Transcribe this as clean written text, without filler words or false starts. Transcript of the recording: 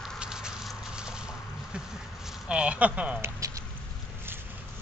Oh.